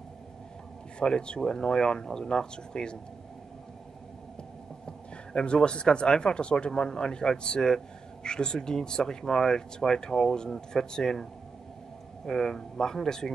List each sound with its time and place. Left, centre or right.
0.9 s speech: left
4.8 s speech: left
12.3 s speech: centre